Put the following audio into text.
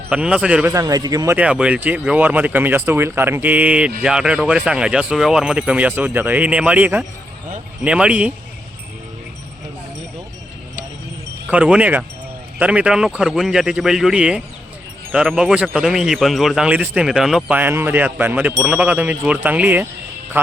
50,000 रुपये सांगायची किंमत आहे या बैलची. व्यवहारमध्ये कमी जास्त होईल, कारण की ज्या रेट वगैरे सांगायचे जास्त व्यवहारमध्ये कमी जास्त होत जातं. ही नेमाडी आहे का? नेमाडी, खरगोन आहे का? तर मित्रांनो, खरगोन जातीची बैलजोडी आहे. तर बघू शकता तुम्ही, ही पण जोड चांगली दिसते मित्रांनो. पायांमध्ये, हातपायांमध्ये पूर्ण बघा तुम्ही, जोड चांगली आहे.